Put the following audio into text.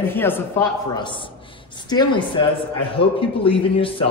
And he has a thought for us. Stanley says, I hope you believe in yourself.